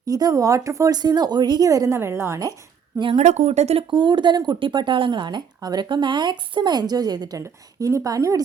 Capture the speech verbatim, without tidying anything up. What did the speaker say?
ഇത് വാട്ടർഫോൾസിൽ നിന്ന് ഒഴുകി വരുന്ന വെള്ളമാണ്. ഞങ്ങളുടെ കൂട്ടത്തിൽ കൂടുതലും കുട്ടിപ്പട്ടാളങ്ങളാണ്. അവരൊക്കെ മാക്സിമം എൻജോയ് ചെയ്തിട്ടുണ്ട്. ഇനി പനി പിടിച്ച്.